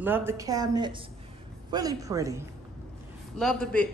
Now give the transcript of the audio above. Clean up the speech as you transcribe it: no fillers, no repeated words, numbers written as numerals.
Love the cabinets, really pretty. Love the big